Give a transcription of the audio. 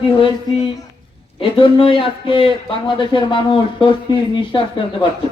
হয়েছি, এজন্যই আজকে বাংলাদেশের মানুষ স্বস্তির নিঃশ্বাস ফেলতে পারছে।